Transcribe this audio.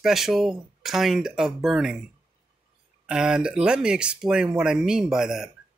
Special kind of burning. And let me explain what I mean by that.